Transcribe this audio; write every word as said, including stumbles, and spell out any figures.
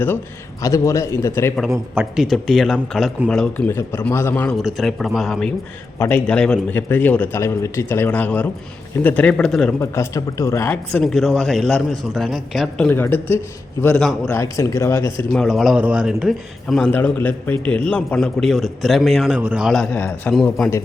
அதுபோல் இந்த திரைப்படமும் பட்டி தொட்டியெல்லாம் கலக்கும் அளவுக்கு மிக பிரமாதமான ஒரு திரைப்படமாக அமையும். படை தலைவன் மிகப்பெரிய ஒரு தலைவன், வெற்றி தலைவனாக வரும். இந்த திரைப்படத்தில் ரொம்ப கஷ்டப்பட்டு ஒரு ஆக்ஷன் ஹீரோவாக எல்லாருமே சொல்கிறாங்க. கேப்டனுக்கு அடுத்து இவர் தான் ஒரு ஆக்ஷன் ஹீரோவாக சினிமாவில் வளம் வருவார் என்று. நம்ம அந்த அளவுக்கு லெக் பைட்டு எல்லாம் பண்ணக்கூடிய ஒரு திறமையான ஒரு ஆளாக சண்முக பாண்டியன்.